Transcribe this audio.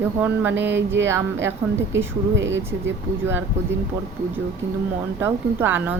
যখন মানে এই যে এখন থেকে শুরু হয়ে গেছে যে পুজো, আর কদিন পর পুজো, কিন্তু মনটাও কিন্তু আনন্দ।